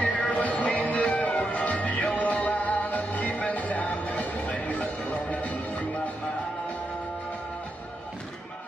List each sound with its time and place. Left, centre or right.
0.0 s music: left